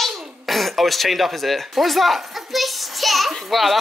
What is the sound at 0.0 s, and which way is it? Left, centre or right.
Speech, centre.